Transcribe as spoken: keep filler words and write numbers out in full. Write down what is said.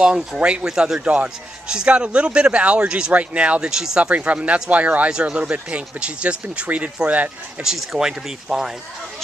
Along great with other dogs. She's got a little bit of allergies right now that she's suffering from, and that's why her eyes are a little bit pink, but she's just been treated for that and she's going to be fine.